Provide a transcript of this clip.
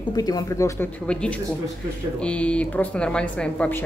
Купите, вам предложат тут водичку и просто нормально с вами пообщаться.